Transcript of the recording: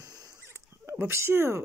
Вообще,